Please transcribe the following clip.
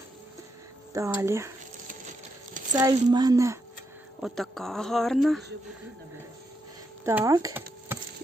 Далі. Цей в мене отака гарна. Так.